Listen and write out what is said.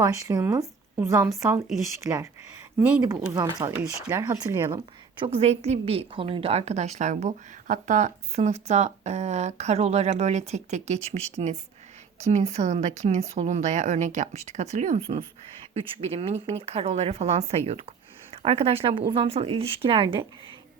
Başlığımız uzamsal ilişkiler. Neydi bu uzamsal ilişkiler? Hatırlayalım. Çok zevkli bir konuydu arkadaşlar bu. Hatta sınıfta karolara böyle tek tek geçmiştiniz. Kimin sağında kimin solundaya örnek yapmıştık, hatırlıyor musunuz? 3 birim minik minik karoları falan sayıyorduk. Arkadaşlar bu uzamsal ilişkilerde